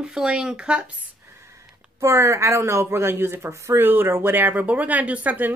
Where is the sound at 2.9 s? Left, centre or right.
Right.